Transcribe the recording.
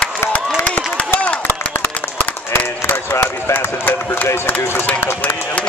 And Trexler Ivy's pass intended for Jason Goose is incomplete. It'll be